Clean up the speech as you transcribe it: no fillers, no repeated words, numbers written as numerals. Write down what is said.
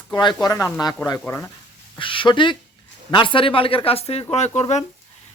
ক্রয় করেন আর না ক্রয় করেন, সঠিক নার্সারি মালিকের কাছ থেকে ক্রয় করবেন।